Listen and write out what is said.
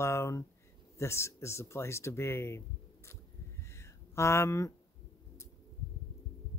Alone, this is the place to be.